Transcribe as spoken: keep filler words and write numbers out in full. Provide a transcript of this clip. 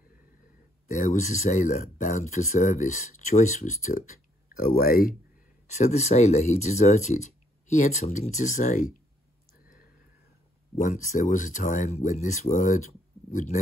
There was a sailor bound for service, choice was took. Away, so the sailor he deserted, he had something to say. Once there was a time when this word would never.